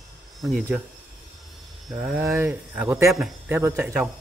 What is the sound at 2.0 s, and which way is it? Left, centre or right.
Speech, centre.